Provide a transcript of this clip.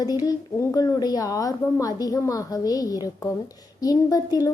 உங்களுடைய ஆர்வம் அதிகமாகவே இருக்கும். இன்பத்திலும்.